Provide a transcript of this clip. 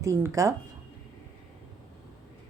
3 cup.